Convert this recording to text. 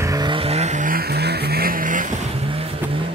(no speech)